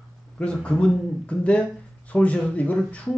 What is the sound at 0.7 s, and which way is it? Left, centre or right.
Speech, centre.